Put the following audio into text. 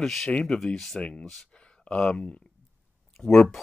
Ashamed of these things. We're